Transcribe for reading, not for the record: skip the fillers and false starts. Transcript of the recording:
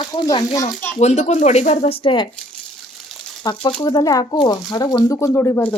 ಹಾಕೊಂಡು ಹಂಗೇನು ಒಂದಕ್ಕೊಂದು ಹೊಡಿಬಾರ್ದಷ್ಟೇ. ಪಕ್ಕ ಪಕ್ಕದಲ್ಲೇ ಹಾಕು, ಆದ್ರೆ ಒಂದಕ್ಕೊಂದು ಹೊಡಿಬಾರ್ದು.